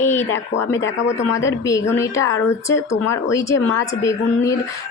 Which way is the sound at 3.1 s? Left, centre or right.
Centre.